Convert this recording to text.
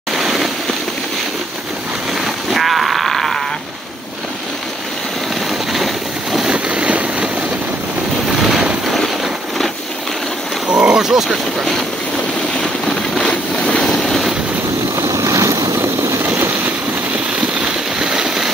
О, жестко, сука.